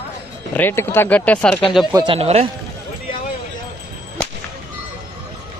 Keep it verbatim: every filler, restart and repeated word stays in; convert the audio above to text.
రేటుకు తగ్గట్టే సరుకు అని చెప్పుకోవచ్చండి మరి.